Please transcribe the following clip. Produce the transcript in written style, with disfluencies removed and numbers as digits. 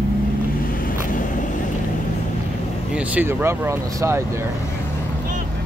You can see the rubber on the side there.